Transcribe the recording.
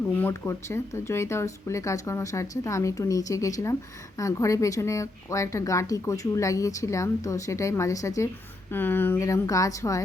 গুমোট করছে। তো জয়িতা ওর স্কুলে কাজকর্ম সারছে, তো আমি একটু নিচে গেছিলাম। ঘরের পেছনে কয়েকটা গাঁটি কচু লাগিয়েছিলাম, তো সেটাই মাঝে সাঝে এরকম গাছ হয়।